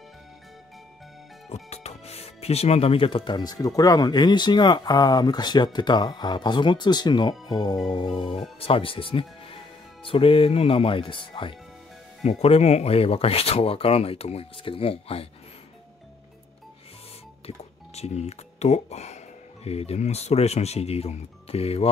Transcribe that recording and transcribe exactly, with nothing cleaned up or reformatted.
おっとっと。ピーシーマンダミゲタってあるんですけど、これはあの NEC があ昔やってたあパソコン通信のサービスですね。それの名前です。はい。もうこれも、えー、若い人はわからないと思いますけども、はい。で、こっちに行くと、えー、デモンストレーションシーディーロムでは、